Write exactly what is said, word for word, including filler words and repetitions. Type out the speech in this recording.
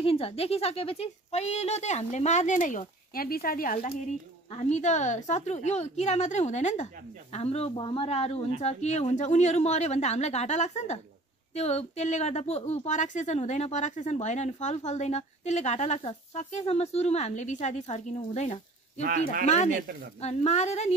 देखिन्छ। देखिसकेपछि पहिलो चाहिँ हामीले मार्ने नै हो। यहाँ विषादी हाल्दाखेरि हामी त शत्रु यो किरा मात्रै हुँदैन नि त, हाम्रो भमराहरू हुन्छ के हुन्छ, उनीहरू मऱ्यो भने त हामीलाई घाटा लाग्छ नि त। त्यो त्यसले गर्दा पो परागसेचन हुँदैन, परागसेचन भएन भने फल फल्दैन, त्यसले घाटा लाग्छ। सकेसम्म सुरुमा हामीले विषादी छर्किनु हुँदैन, यो किरा मार्ने मारेर।